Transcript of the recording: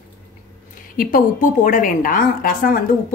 இப்போ உப்பு போட வேண்டாம். ரசம் வந்து உப்பு.